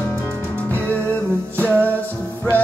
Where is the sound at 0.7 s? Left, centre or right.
Left.